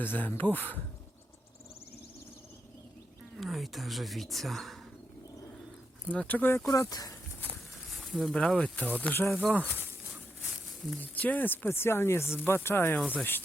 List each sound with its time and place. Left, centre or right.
0.0 s speech: left
3.3 s speech: centre
6.1 s speech: centre
6.7 s speech: left
7.5 s a sound: centre
8.4 s speech: centre
9.6 s speech: right
10.5 s a sound: centre
11.0 s speech: centre